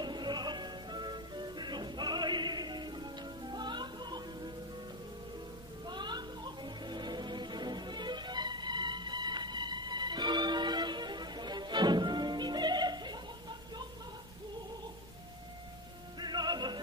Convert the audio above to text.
Lo sai? Vado, vado. Chi è che la donna bionda lassù? La.